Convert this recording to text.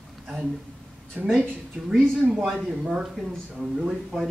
And to make the reason why the Americans are really fighting.